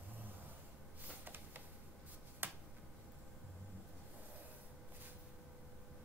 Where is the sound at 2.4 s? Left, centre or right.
Right.